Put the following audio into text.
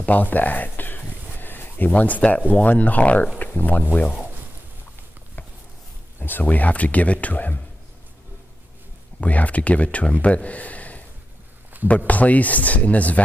About that. He wants that one heart and one will. And so we have to give it to him. We have to give it to him. But placed in this